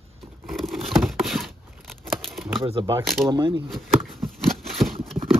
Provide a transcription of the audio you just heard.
There's a box full of money.